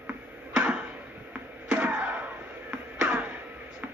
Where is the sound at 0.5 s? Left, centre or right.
Centre.